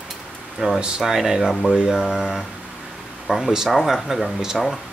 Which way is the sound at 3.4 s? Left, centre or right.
Centre.